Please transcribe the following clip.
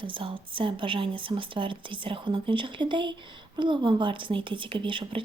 Зал — це бажання самоствердитись за рахунок інших людей. Можливо, вам варто знайти цікавішу.